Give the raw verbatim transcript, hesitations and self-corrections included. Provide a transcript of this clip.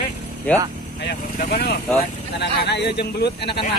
Ya. Ayo, dapat. Oh. Tenagana ieu jeung belut enakan.